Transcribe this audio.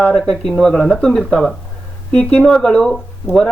ಕಿಣ್ವಗಳನ್ನು ತುಂಬಿರ್ತಾವ. ಈ ಕಿಣ್ವಗಳು.